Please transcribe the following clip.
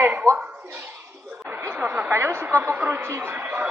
Вот. Здесь можно колесико покрутить.